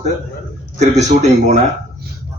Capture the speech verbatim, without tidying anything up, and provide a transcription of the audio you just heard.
திருப்பி ஷூட்டிங் போனேன்.